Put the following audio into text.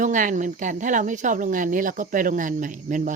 โรงงานเหมือนกัน ถ้าเราไม่ชอบโรงงานนี้เราก็ไปโรงงานใหม่แม่นบ่